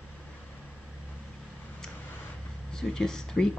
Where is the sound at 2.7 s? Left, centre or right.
Centre.